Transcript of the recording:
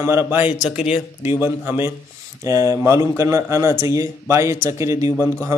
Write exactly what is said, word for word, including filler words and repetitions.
हमारा बाह्य चक्रीय द्विबंध हमें मालूम करना आना चाहिए। बाह्य चक्रीय द्विबंध को हम।